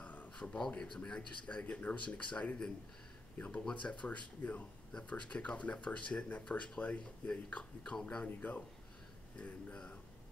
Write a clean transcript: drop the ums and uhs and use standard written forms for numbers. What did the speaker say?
For ball games. I mean, I get nervous and excited, and but once that first kickoff and that first hit and that first play, you calm down, you go, and.